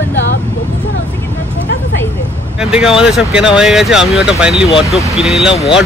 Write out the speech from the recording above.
এখান থেকে আমাদের সব কেনা হয়ে গেছে। আমি ওটা ফাইনালি ওয়ার্ড্রোব কিনে নিলাম।